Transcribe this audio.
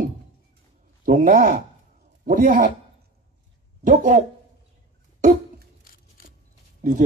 ตรงหน้า วันที่หัก ยกอก อึ๊บ ดีเจ